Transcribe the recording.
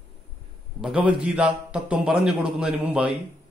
ഭഗവത്ഗീത തത്വം പറഞ്ഞു കൊടുക്കുന്നതിന് മുമ്പായി.